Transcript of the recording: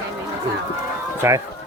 ใช่.